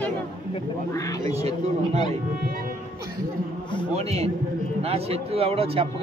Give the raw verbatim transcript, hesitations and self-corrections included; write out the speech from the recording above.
వీళ్ళకి శత్రువులు ఉన్నారు. పోనీ నా శత్రువు ఎవడో చెప్ప.